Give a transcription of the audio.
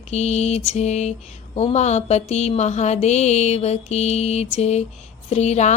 કી જય, ઉમાપતિ મહાદેવ કી જય, શ્રી રામ.